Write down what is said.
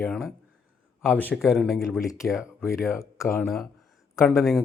ആണ്. ആവശ്യക്കാരുണ്ടെങ്കിൽ വിളിക്കുക, വരിക, കാണുക, കണ്ട് നിങ്ങൾക്ക്.